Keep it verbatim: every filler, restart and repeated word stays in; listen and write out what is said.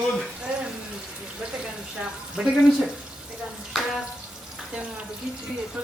બટેકાનું શાક. બટેકાનું છે. બટેકાનું શાક, તેમાં ખીચડી.